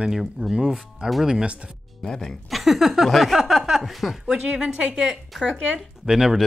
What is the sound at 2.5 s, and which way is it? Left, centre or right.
Speech, centre.